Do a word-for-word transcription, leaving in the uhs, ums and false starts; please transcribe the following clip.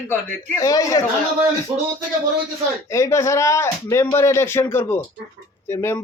এই যে না না ভাই, আমি ছোট থেকে বড় হইতে চাই। এই বেচারা মেম্বার ইলেকশন করবো। মেম্বার।